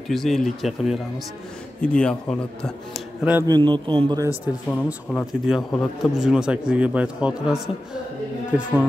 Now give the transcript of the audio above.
750 ga qilib beramiz. Ideal holatda. Redmi Note 11S telefonimiz holati ideal holatda, 128 GB xotirasi. Telefon.